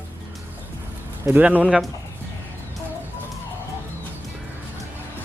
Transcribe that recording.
ไปดูด้านนู้นครับ